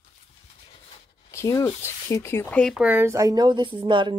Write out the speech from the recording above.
Cute, cute, cute papers. I know this is not a